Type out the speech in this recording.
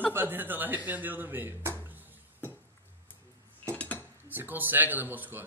Pra dentro, ela arrependeu no meio. Você consegue, né, Moscó?